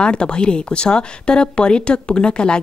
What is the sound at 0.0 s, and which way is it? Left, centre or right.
Speech, left.